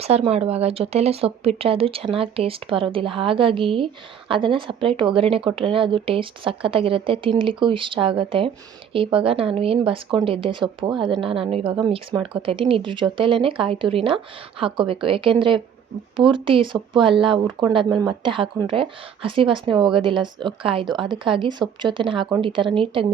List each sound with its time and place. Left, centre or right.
0.0 s speech: right